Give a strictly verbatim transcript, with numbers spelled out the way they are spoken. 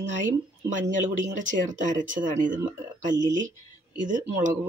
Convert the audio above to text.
തേങ്ങായും മഞ്ഞൾ പൊടിയും കൂടെ ചേർത്ത് അരച്ചതാണിത് കല്ലിൽ. ഇത് മുളക്.